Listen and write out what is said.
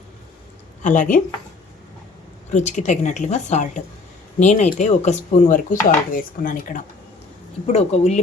అలాగే రుచికి తగినట్లుగా సాల్ట్. నేనైతే ఒక స్పూన్ వరకు సాల్ట్ వేసుకున్నాను ఇక్కడ. ఇప్పుడు ఒక ఉల్లి.